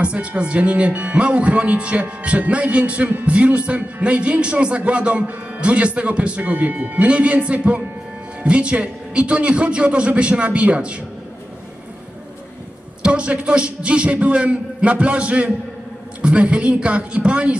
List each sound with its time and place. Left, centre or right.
0.0 s speech: right
13.0 s speech: right